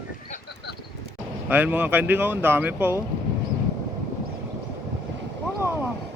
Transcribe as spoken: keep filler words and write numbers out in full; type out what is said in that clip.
Ayun mga kainding, oh, ang dami pa oh. Wow.